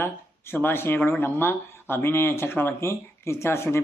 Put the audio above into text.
ಶುಭಾಶಯಗಳು ನಮ್ಮ ಅಭಿನಯ ಚಕ್ರವರ್ತಿ ಕಿಚ್ಚ ಸುದೀಪ್.